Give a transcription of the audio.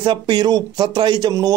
42រូប ស្ត្រីចំនួន